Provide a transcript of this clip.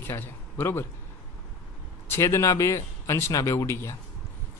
લખ્યા છે, બરોબર? છેદના બે, અંશના બે ઉડી ગયા.